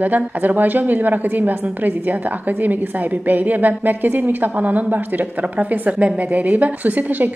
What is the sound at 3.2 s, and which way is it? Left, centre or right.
Speech, right.